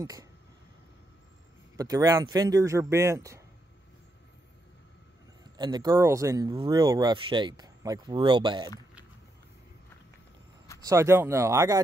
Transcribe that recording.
But the round fenders are bent. And the girl's in real rough shape. Like, real bad. So I don't know. I got